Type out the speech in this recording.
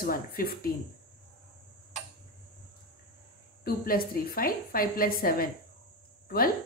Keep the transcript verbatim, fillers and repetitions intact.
One fifteen. Two plus three five, five plus seven twelve.